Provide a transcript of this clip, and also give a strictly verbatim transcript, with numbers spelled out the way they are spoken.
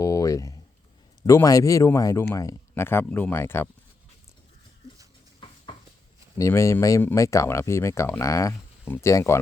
ดูใหม่พี่ดูใหม่ดูใหม่นะครับ ดูใหม่ครับ นี่ไม่ไม่ไม่เก่านะพี่ไม่เก่านะ ผมแจ้งก่อน